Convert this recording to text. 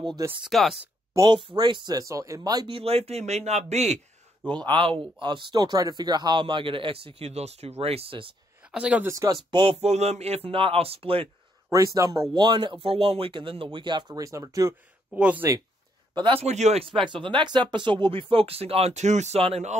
Will discuss both races. So it might be Lafety, it may not be. Well, I'll still try to figure out how am I going to execute those two races. I think I'll discuss both of them. If not, I'll split race number 1 for 1 week and then the week after race number 2. We'll see. But that's what you expect. So the next episode will be focusing on Tucson and